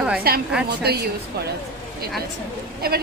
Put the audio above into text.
শ্যাম্পুর মতো ইউজ করা যায়। আচ্ছা। এবার।